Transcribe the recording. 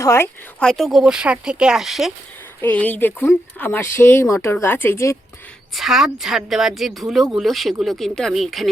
হয়, হয়তো গোবর সার থেকে আসে। এই দেখুন আমার সেই মটর গাছ, এই যে ছাদ ঝাড় দেওয়ার যে ধুলোগুলো সেগুলো কিন্তু আমি এখানে।